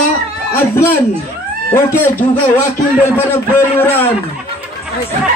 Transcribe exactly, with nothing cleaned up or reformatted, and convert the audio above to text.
Azlan. Okey, juga wakil daripada Beluran.